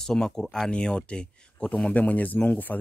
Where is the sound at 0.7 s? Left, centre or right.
Centre.